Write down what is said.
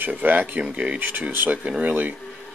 A vacuum gauge too, so I can really